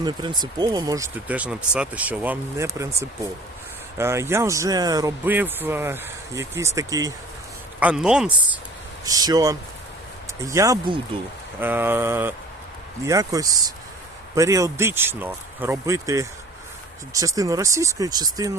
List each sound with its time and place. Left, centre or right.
0.0 s speech: centre
7.8 s speech: centre
9.0 s speech: centre